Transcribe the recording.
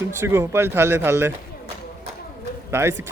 춤추고 빨리 달래 달래. Nice.